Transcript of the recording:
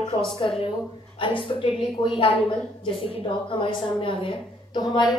Cross कर रहे हो, अनएक्सपेक्टेडली कोई एनिमल जैसे कि डॉग हमारे सामने आ गया, तो हमारे।